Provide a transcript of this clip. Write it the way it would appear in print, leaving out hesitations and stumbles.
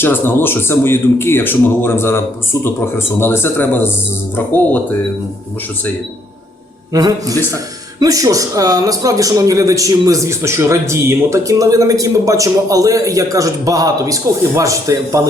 Ще раз наголошую, це мої думки, якщо ми говоримо зараз суто про Херсон, але це треба враховувати, ну, тому що це є. Десь так. Ну що ж, насправді, шановні глядачі, ми, звісно, що радіємо таким новинам, які ми бачимо, але, як кажуть багато військових, і бачите, пане.